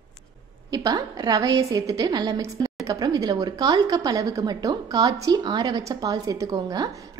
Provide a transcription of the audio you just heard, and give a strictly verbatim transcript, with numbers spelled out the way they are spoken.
இப்போ ரவையை சேர்த்துட்டு நல்லா மிக்ஸ் பண்ணதுக்கப்புறம் இதில் ஒரு கால் கப் அளவுக்கு மட்டும் காய்ச்சி ஆற வச்ச பால் சேர்த்துக்கோங்க.